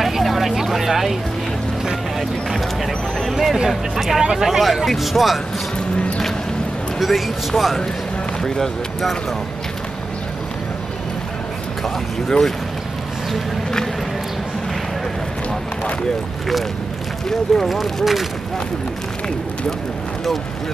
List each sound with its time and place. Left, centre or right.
0.0 s vehicle: centre
1.9 s music: centre
3.3 s speech: centre
7.0 s speech: centre
11.8 s speech: centre
17.5 s speech: centre